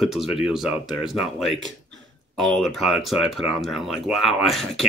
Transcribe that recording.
put those videos out there. It's not like all the products that I put on there, I'm like, wow, I can't